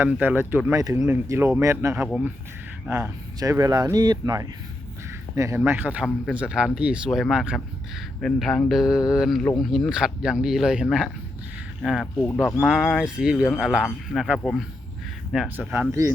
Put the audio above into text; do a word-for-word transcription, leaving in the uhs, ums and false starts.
กันแต่ละจุดไม่ถึง หนึ่ง กิโลเมตรนะครับผม อ่าใช้เวลานิดหน่อย เนี่ยเห็นไหมเขาทำเป็นสถานที่สวยมากครับ เป็นทางเดินลงหินขัดอย่างดีเลยเห็นไหมฮะ อ่าปลูกดอกไม้สีเหลืองอลามนะครับผม เนี่ยสถานที่